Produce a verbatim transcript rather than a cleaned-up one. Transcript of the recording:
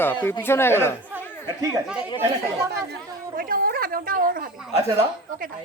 পিছনে গেল। হ্যাঁ, ঠিক আছে। ওইটা ওর হবে, ওটা ওর হবে। আচ্ছা দাও। ওকে দাও।